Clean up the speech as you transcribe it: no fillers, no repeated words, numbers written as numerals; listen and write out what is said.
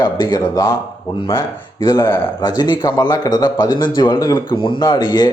அப்படிங்கிறது தான் உண்மை. இதில் ரஜினி கமல்லாம் கிட்டத்தட்ட 15 வருடங்களுக்கு முன்னாடியே.